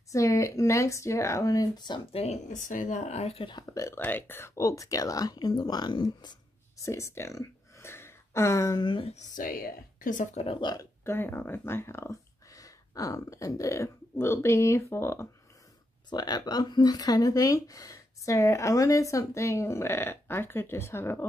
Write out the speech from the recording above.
So next year I wanted something so that I could have it like all together in the one system. So yeah, because I've got a lot going on with my health, and there will be for forever, that kind of thing. So I wanted something where I could just have it all.